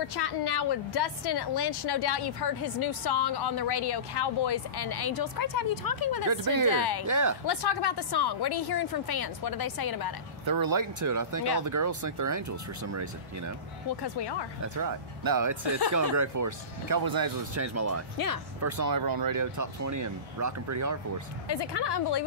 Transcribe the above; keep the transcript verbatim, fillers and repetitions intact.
We're chatting now with Dustin Lynch. No doubt you've heard his new song on the radio, Cowboys and Angels. Great to have you talking with us Great to be today. here. Yeah. Let's talk about the song. What are you hearing from fans? What are they saying about it? They're relating to it. I think yeah. all the girls think they're angels for some reason, you know. Well, because we are. That's right. No, it's it's going great for us. Cowboys and Angels has changed my life. Yeah. First song ever on radio, top twenty, and rocking pretty hard for us. Is it kind of unbelievable?